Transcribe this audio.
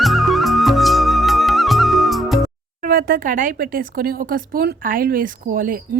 తర్వాత కడాయి పెట్టేసుకొని ఒక స్పూన్ ఆయిల్ వేసుకోవాలి.